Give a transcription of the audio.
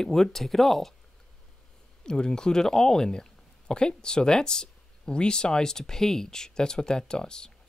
It would take it all. It would include it all in there. Okay, so that's resize to page. That's what that does.